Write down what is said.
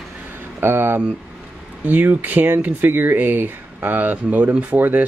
You can configure a modem for this.